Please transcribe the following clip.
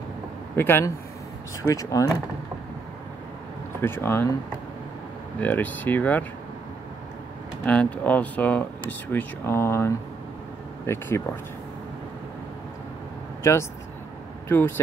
We can switch on the receiver and also switch on the keyboard. Just 2 seconds.